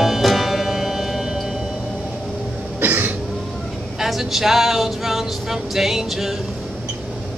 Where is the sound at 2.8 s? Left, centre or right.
Right.